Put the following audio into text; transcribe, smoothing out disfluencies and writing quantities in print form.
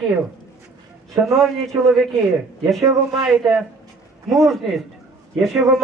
Шановні чоловіки, якщо ви маєте мужність, якщо ви